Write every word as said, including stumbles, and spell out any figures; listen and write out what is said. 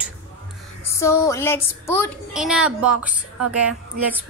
So let's put in a box. Okay, let's.